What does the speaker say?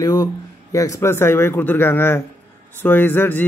X plus iy கொடுத்துருக்காங்க. So z.